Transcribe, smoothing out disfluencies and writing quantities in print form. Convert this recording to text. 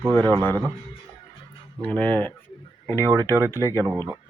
വരെ ഉള്ളായിരുന്നു. ഇങ്ങനെ ഇനി ഓഡിറ്റോറിയത്തിലേക്കാണ് പോകുന്നത്.